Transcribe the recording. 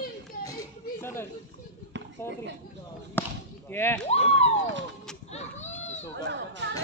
7, 4, 3. Yeah.